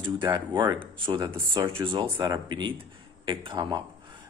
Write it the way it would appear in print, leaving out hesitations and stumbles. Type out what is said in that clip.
Do that work so that the search results that are beneath it come up.